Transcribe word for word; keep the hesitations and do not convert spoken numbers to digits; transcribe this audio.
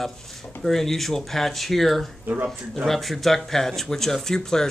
Very unusual patch here. The ruptured duct. The ruptured duct patch, which a few players.